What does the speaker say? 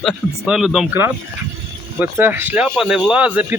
Ставлю домкрат, бо ця шляпа не влазить під.